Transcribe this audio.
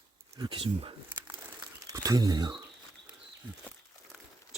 이렇게 좀 붙어 있네요.